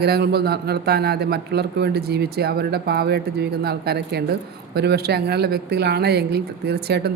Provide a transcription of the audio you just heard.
ആഗ്രഹങ്ങൾ നടത്താനാതെ മറ്റുള്ളവർക്ക് വേണ്ടി ജീവിച്ച് അവരുടെ പാവയായിട്ട് ജീവിക്കുന്ന ആൾക്കാരൊക്കെയുണ്ട്. ഒരുപക്ഷെ അങ്ങനെയുള്ള വ്യക്തികളാണ് എങ്കിൽ തീർച്ചയായിട്ടും.